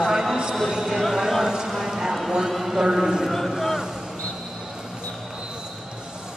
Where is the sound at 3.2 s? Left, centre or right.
Centre.